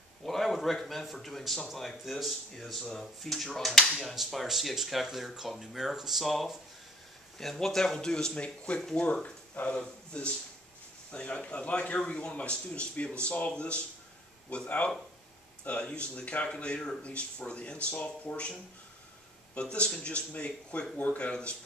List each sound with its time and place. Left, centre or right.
0.2 s a man's voice: centre; by 18.5 s left
19.5 s speech: left